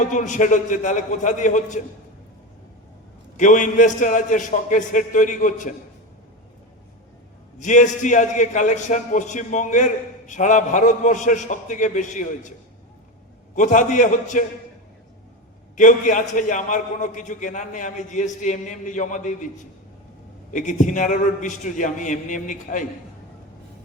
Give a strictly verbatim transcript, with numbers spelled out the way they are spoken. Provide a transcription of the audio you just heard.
নতুন শেড হচ্ছে, তাহলে কোথা দিয়ে হচ্ছে? কেউ ইনভেস্টার আছে, শখে শেড তৈরি করছেন। জিএসটি আজকে কালেকশন পশ্চিমবঙ্গের সারা ভারতবর্ষের সব থেকে বেশি হয়েছে, কোথা দিয়ে হচ্ছে? কেউ কি আছে যে আমার কোনো কিছু কেনার নেই, আমি জিএসটি এমনি এমনি জমা দিয়ে দিচ্ছি? এ কি থিনারা রোড বিষ্টু যে আমি এমনি এমনি খাই?